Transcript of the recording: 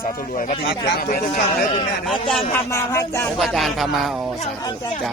สาธุรวยวันที่27 ทุกท่านเลยคุณแม่ อาจารย์พามาพระอาจารย์ พระอาจารย์พามาอ๋อสาธุจ้า